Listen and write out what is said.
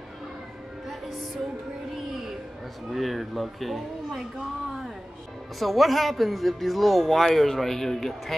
That is so pretty. That's weird, low-key. Oh my gosh. So what happens if these little wires right here get tangled?